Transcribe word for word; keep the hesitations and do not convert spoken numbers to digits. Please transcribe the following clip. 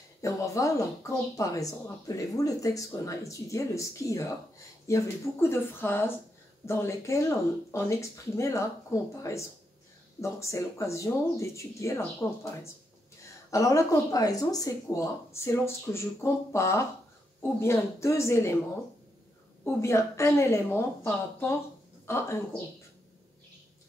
Et on va voir la comparaison. Rappelez-vous le texte qu'on a étudié, le skieur. Il y avait beaucoup de phrases dans lesquelles on, on exprimait la comparaison. Donc c'est l'occasion d'étudier la comparaison. Alors la comparaison, c'est quoi? C'est lorsque je compare ou bien deux éléments, ou bien un élément par rapport à un groupe.